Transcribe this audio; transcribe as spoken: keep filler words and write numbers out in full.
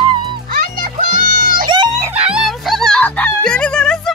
Anne koş. Deniz anası oldu. Deniz anası.